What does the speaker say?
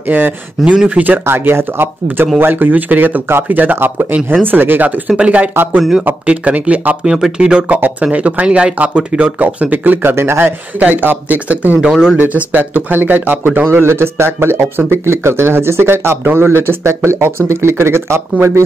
New new feature आ गया है। तो आप जब मोबाइल को यूज करेगा तो काफी ज्यादा आपको एनहेंस लगेगा। तो सिंपली गाइड आपको न्यू अपडेट करने के लिए आपको यहाँ पे 3 डॉट का ऑप्शन है। तो फाइनली गाइड आपको 3 डॉट का ऑप्शन पे क्लिक कर देना है। गाइड आप देख सकते हैं download latest pack. तो फाइनली गाइड आपको download latest pack वाले ऑप्शन पे क्लिक कर देना है। जैसे गाइड आप download latest pack वाले ऑप्शन पे क्लिक करेंगे तो आपके मोबाइल में।